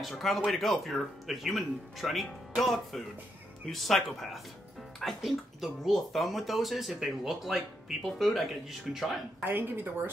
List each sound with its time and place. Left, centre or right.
0.0 s speech: centre
9.4 s a woman's voice: right